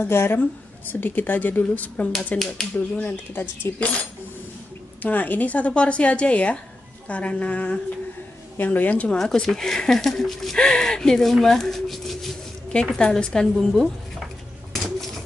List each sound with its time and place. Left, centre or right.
0.0 s speech: left
5.0 s speech: left
9.2 s speech: centre
11.4 s a sound: centre